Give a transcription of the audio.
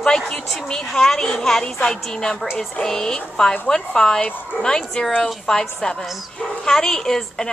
I'd like you to meet Hattie. Hattie's ID number is A5159057. Hattie is an